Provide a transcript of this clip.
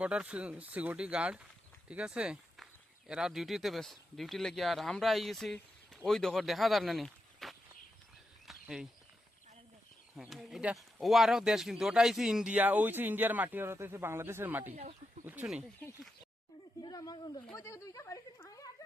Border security guard, ঠিক আছে? এরা ডিউটিতে বেশ ডিউটি লেগে। আর আমরা আই গেছি, ওই দেখো, দেখা যার না নি এই। হ্যাঁ, এটা ও আরো দেশ কিন্তু, ওটা হইছে ইন্ডিয়া, ও হইছে ইন্ডিয়ার মাটি, আর ওটা হইছে বাংলাদেশের মাটি, বুঝছো নি?